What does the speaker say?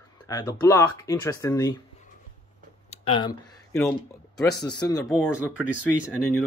The block, interestingly, you know, the rest of the cylinder bores look pretty sweet, and then you look